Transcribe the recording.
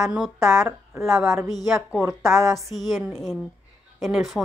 A notar la barbilla cortada así en el fondo.